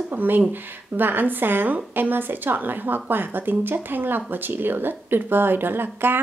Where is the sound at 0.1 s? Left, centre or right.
Right.